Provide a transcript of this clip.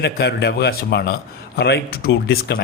ജീവനക്കാരുടെ അവകാശമാണ് right to disconnect.